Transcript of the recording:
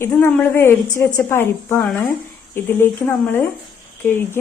ഇത് നമ്മൾ വേവിച്ച് വെച്ച പരിപ്പാണ്. ഇതിലേക്ക് നമ്മൾ കഴുകി